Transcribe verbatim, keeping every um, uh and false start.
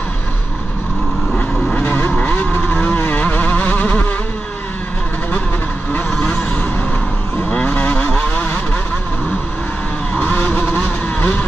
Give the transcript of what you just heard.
(no speech)